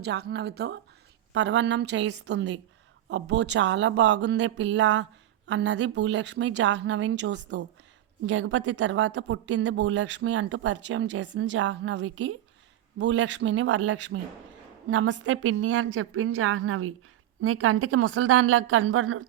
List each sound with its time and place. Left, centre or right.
0.0 s speech: right
15.2 s a woman's voice: right